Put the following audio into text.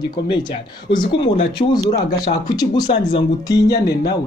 Gikomeye cyane. Uzi ko umuntu acyuzura agashaka kukigusangiza ngo utinyane nawe.